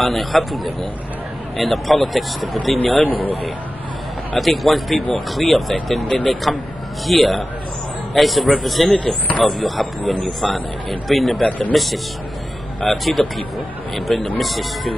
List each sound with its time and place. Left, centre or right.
0.0 s a man's voice: centre
4.4 s a man's voice: centre
11.4 s speech: left
11.7 s a man's voice: centre